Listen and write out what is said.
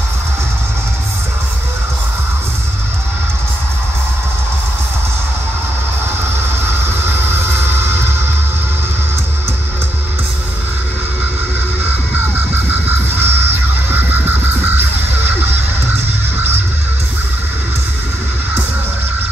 (no speech)